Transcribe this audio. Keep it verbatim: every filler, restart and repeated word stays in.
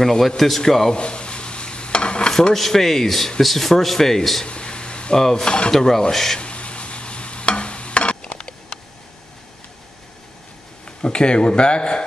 We're gonna let this go. First phase, this is first phase of the relish. Okay, we're back.